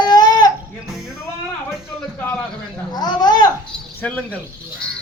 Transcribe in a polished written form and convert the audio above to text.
இந்த இடுவான அவை சொல்லுக்கு ஆளாக வேண்டாம். செல்லுங்கள்.